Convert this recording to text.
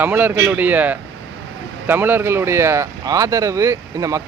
தமிழர்களுடைய ஆதரவு இந்த